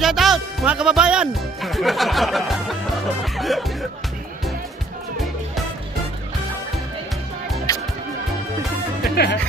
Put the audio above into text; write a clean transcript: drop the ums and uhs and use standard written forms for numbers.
Shout out, mga kababayan.